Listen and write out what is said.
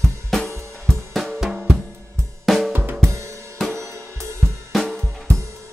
(no speech)